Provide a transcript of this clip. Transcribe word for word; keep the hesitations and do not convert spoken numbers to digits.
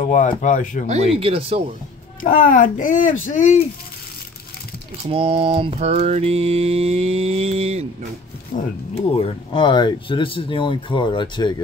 Why I probably shouldn't wait. I didn't get a silver. God damn, see? Come on, Purdy. Nope. Good Lord. All right, so this is the only card I take it.